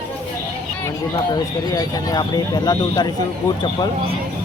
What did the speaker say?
મંદિરમાં પ્રવેશ કરી રહ્યા છે અને આપણે પહેલાં તો ઉતારીશું બૂટ ચપ્પલ.